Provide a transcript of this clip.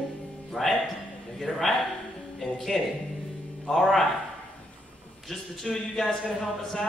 Right? Did I get it right? And Kenny. All right. Just the two of you guys going to help us out?